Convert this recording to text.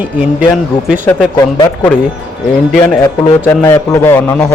Indian রুপির সাথে convert করে Indian Apollo, Chennai Apollo বা অন্যান্য।